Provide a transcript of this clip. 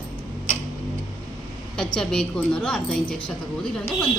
ಕಚ್ಚ ಬೇಕು ಅನ್ನೋರು ಅರ್ಧ ಇಂಚ್ ಎಕ್ಸ್ಟ್ರಾ ತಗೋಬೋದು, ಇಲ್ಲಾಂದರೆ ಒಂದು.